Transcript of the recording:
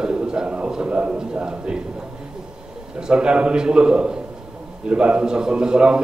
चाहना हो, सरकारको पनि चाहना त्यही हो। सरकार पनि मूलत निर्वाचन सम्पन्न गराउने।